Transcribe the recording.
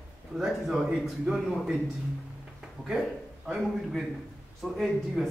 So that is our x. We don't know AD. Okay? Are we moving together? So AD, we are